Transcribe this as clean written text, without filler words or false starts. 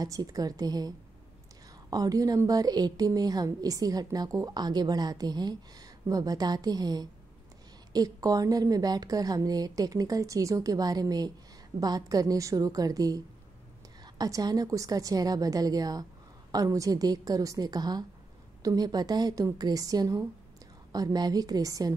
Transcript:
बातचीत करते हैं। ऑडियो नंबर 80 में हम इसी घटना को आगे बढ़ाते हैं। वह बताते हैं, एक कॉर्नर में बैठकर हमने टेक्निकल चीज़ों के बारे में बात करनी शुरू कर दी। अचानक उसका चेहरा बदल गया और मुझे देखकर उसने कहा, तुम्हें पता है तुम क्रिश्चियन हो और मैं भी क्रिश्चियन।